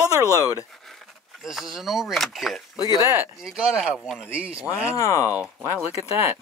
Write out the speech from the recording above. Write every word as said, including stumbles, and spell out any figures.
Motherload. This is an O-ring kit. Look at that. You gotta have one of these, man. Wow. Wow, look at that.